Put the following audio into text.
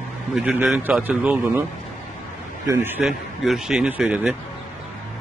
Müdürlerin tatilde olduğunu, dönüşte görüşeceğini söyledi.